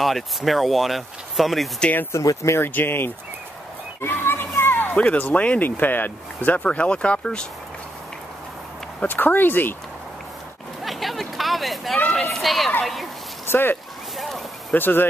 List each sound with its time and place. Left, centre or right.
0.0 s speech: centre
2.1 s speech: left
2.5 s speech: left
4.0 s children playing: left
4.9 s speech: left
9.0 s speech: left
10.8 s a sound: centre
12.3 s run: centre
13.5 s speech: left
14.1 s a sound: centre
14.7 s speech: left